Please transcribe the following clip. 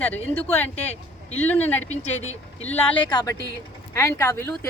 ఎందుకు అంటే ఇల్లును నడిపించేది ఇల్లాలే కాబట్టి ఆయనకు ఆ విలువ.